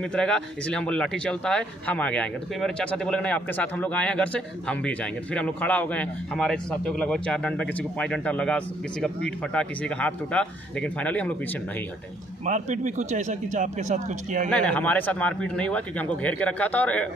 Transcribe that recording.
सीमित रहेगा, इसलिए हम बोले लाठी चलता है, हम आगे आएंगे। तो फिर मेरे चार साथी बोले नहीं, आपके साथ हम लोग आए हैं घर से, हम भी जाएंगे। तो फिर हम लोग खड़ा हो गए हैं। हमारे साथियों को लगभग 4 डंडा, किसी को 5 डंडा लगा, किसी का पीठ फटा, किसी का हाथ टूटा, लेकिन फाइनली हम लोग पीछे नहीं हटे। मारपीट भी कुछ ऐसा कि आपके साथ कुछ किया गया? नहीं, हमारे साथ मारपीट नहीं हुआ, क्योंकि हमको घेर के रखा था और।